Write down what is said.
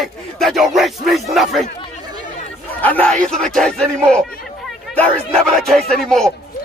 That your race means nothing. And that isn't the case anymore. That is never the case anymore.